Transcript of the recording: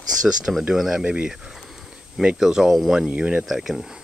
system of doing that. Maybe make those all one unit that can